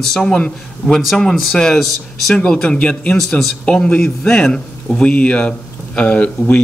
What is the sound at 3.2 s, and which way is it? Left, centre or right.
Speech, centre.